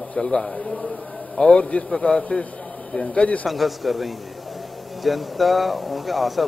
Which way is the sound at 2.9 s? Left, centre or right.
Left.